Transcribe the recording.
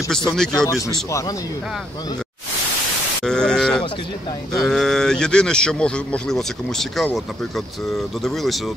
Представник його бізнесу. Єдине, що можливо, це комусь цікаво, от, наприклад, додивилися.